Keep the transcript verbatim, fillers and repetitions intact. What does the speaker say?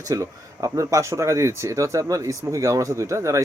ছিল আপনার পাঁচশো টাকা দিয়ে দিচ্ছি। এটা হচ্ছে আপনার স্মোকি গাউন আছে দুইটা, যারা।